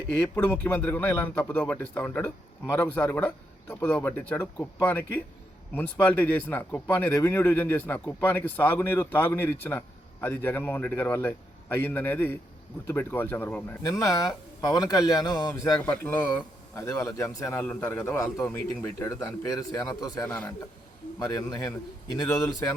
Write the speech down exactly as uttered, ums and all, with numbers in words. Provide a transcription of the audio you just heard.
ఎప్పుడు ముఖ్యమంత్రి ఉన్నా ఇలాంటి తప్పుదోవ పట్టిస్తూ ఉంటాడు. మరొకసారి కూడా తప్పుదోవ పట్టించాడు. కుప్పానికి మున్సిపాలిటీ చేసిన, కుప్పాన్ని రెవెన్యూ డివిజన్ చేసిన, కుప్పానికి సాగునీరు తాగునీరు ఇచ్చిన అది జగన్మోహన్ రెడ్డి గారి వల్లే అయ్యిందనేది గుర్తుపెట్టుకోవాలి చంద్రబాబు నాయుడు. నిన్న పవన్ కళ్యాణ్ విశాఖపట్నంలో అదే వాళ్ళ జనసేన వాళ్ళు ఉంటారు కదా, వాళ్ళతో మీటింగ్ పెట్టాడు. దాని పేరు సేనతో సేన అని అంట. మరి ఎన్ని ఇన్ని రోజులు సేన.